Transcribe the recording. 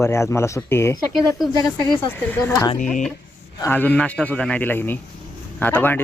बरं, आज मला सुट्टी आहे. शक्यतो तुमच्याकडे सगळेच असतील 2 वाजता. आणि अजून नाश्ता सुद्धा नाही दिला हिनी. आता भांडी.